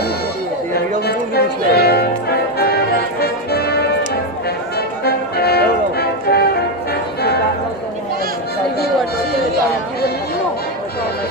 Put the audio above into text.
Sí, mira un punt i vostè. Li diuen, sí, no.